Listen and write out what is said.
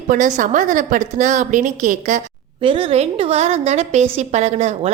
பொண்ணை சமாதானப்படுத்தினா அப்படின்னு கேட்க, வெறும் 2 வாரம் தானே பேசி பழகுன,